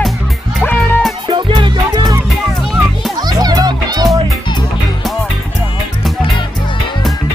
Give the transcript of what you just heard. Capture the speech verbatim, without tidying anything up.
Go get it, go get it! Go get up, Tori!